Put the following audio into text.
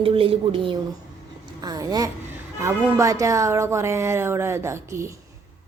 ഉള്ളിൽ കുടുങ്ങിയിരുന്നു. അങ്ങനെ ആ പൂമ്പാറ്റ അവിടെ കുറേ നേരം അവിടെ ഇതാക്കി.